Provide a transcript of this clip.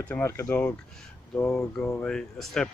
Marka do ovog stepena.